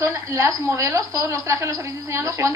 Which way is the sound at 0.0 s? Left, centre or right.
Right.